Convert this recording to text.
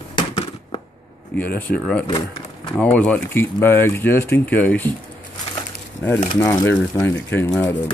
Yeah, that's it right there. I always like to keep bags just in case. That is not everything that came out of it.